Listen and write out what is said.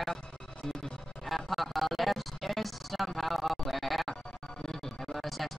Apocalypse is somehow aware. Possessed.